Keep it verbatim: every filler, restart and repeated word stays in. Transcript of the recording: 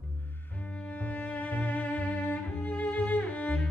(no speech)